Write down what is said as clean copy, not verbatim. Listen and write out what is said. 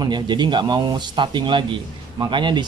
Ya. Jadi nggak mau starting lagi. Makanya di